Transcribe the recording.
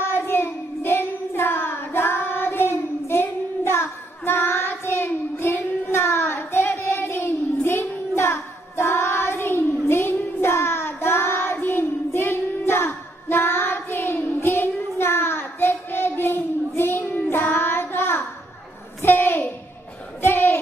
Din din da da din din da na din din na te te din din da da din din da da din din na te te din din da da te te.